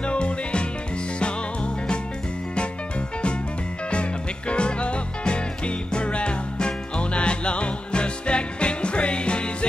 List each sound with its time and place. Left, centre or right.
0.0 s music: left
3.9 s music: left